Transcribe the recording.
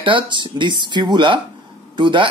Attach this fibula to the